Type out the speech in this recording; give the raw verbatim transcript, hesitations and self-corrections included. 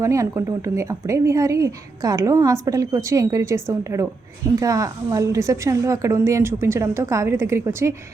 అని అనుకుంటూ ఉంటుంది. అప్పుడే విహారీ కార్లో హాస్పిటల్కి వచ్చి ఎంక్వైరీ చేస్తూ ఉంటాడు. ఇంకా వాళ్ళు రిసెప్షన్లో అక్కడ ఉంది అని చూపించడంతో కావేరి దగ్గరికి వచ్చి.